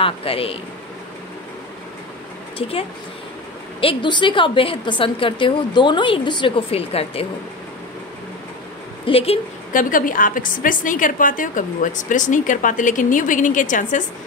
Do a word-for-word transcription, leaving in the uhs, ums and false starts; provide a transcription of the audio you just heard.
करें, ठीक है। एक दूसरे का बेहद पसंद करते हो, दोनों एक दूसरे को फील करते हो, लेकिन कभी कभी आप एक्सप्रेस नहीं कर पाते हो, कभी वो एक्सप्रेस नहीं कर पाते, लेकिन न्यू बिगिनिंग के चांसेस।